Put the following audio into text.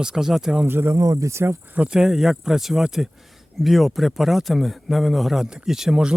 Розказати вам вже давно обіцяв про те, як працювати біопрепаратами на виноградник і чи можливо.